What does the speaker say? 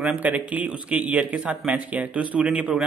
Correctly उसके year के साथ मैच किया है। तो स्टूडेंट ये प्रोग्राम।